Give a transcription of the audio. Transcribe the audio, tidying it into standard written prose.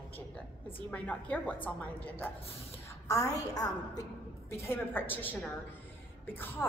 Agenda, because you may not care what's on my agenda. I became a practitioner because